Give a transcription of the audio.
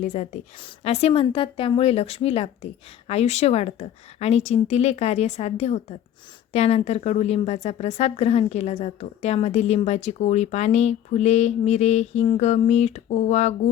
जाते असे म्हणतात. त्यामुळे लक्ष्मी लाभते, आयुष्य वाढतं आणि चिंतिले कार्य साध्य होतात. त्यानंतर कडुलिंबाचा प्रसाद ग्रहण केला जातो. त्यामध्ये लिंबाची कोवळी पाने, फुले, मिरे, हिंग, मीठ, ओवा, गूळ.